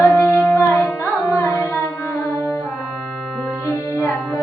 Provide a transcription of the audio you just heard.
যদি পাই তোমায় লাগো। খুলিয়া।